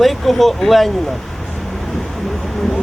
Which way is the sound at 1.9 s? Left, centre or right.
Centre.